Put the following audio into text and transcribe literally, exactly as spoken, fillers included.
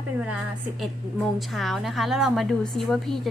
เป็นเวลา สิบเอ็ดโมงเช้านะคะ แล้วเรามาดูซิว่าพี่จะ